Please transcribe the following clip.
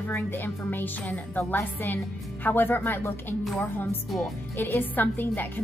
The information, the lesson, however it might look in your homeschool. It is something that can